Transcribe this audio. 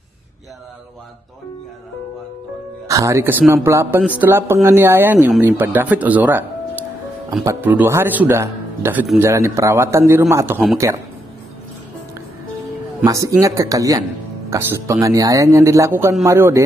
Hari ke-98 setelah penganiayaan yang menimpa David Ozora. 42 hari sudah David menjalani perawatan di rumah atau home care. Masih ingatkah kalian kasus penganiayaan yang dilakukan Mario?